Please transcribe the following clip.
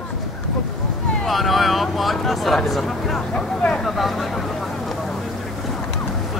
Ano jo, pojď.